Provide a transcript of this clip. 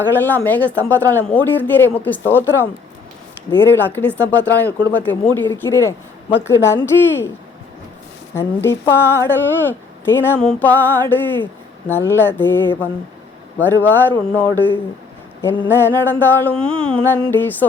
பகலெல்லாம் மேக ஸ்தம்பத்தினால மூடி இருந்தீரே, உமக்கு ஸ்தோத்திரம். இந்த இரவில் அக்னி ஸ்தம்பத்தினால் எங்கள் குடும்பத்தை மூடி இருக்கிறீரே, உமக்கு நன்றி. நன்றி பாடல் தினமும் பாடு, நல்ல தேவன் வருவார் உன்னோடு. என்ன நடந்தாலும் நன்றி.